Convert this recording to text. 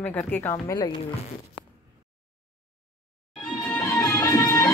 मैं घर के काम में लगी हुई थी।